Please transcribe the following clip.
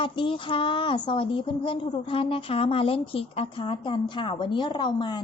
วัสดีค่ะ สวัสดีเพื่อนๆทุกๆท่านนะคะ มาเล่น Pick a Card กันค่ะ วันนี้เรามา